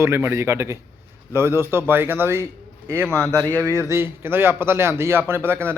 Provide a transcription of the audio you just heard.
لئی ماڑی جی کڈھ کے۔ لو جی دوستو، بائی کہندا وی ایہہ ایمانداری ہے ویر دی، کہندا وی آپاں تاں لیاندی آ، آپاں نے پتہ کنا۔